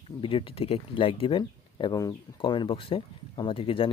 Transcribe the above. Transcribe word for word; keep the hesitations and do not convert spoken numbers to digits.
ভিডিওটি থেকে একটি লাইক দিবেন এবং কমেন্ট বক্সে আমাদেরকে জানিয়ে।